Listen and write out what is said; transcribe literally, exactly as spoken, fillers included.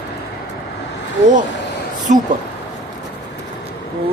О, супер!